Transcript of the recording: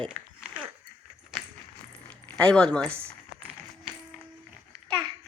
এই বদমাস।